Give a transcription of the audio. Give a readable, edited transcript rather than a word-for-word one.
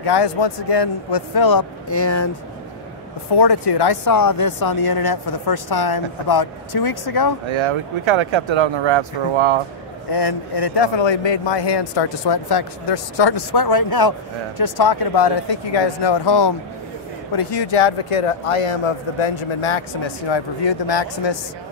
Guys, once again with Philip and the Fourtitude. I saw this on the internet for the first time about 2 weeks ago. Yeah, we kind of kept it on the wraps for a while. And it definitely made my hands start to sweat. In fact, they're starting to sweat right now just talking about it. I think you guys know at home what a huge advocate I am of the Benjamin Maximus. You know, I've reviewed the Maximus.